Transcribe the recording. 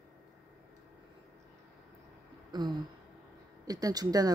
일단 중단하고.